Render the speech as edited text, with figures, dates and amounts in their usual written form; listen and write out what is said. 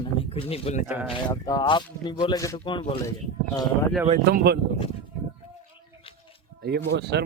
मैं कुछ नहीं बोलना चाहूँगा। तो आप नहीं बोलेंगे तो कौन बोलेगा? राजा भाई, तुम बोलो। ये बहुत।